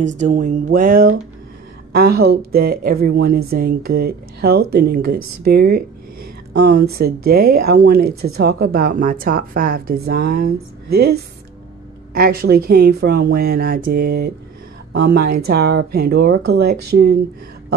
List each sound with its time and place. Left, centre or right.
0.0 s speech: right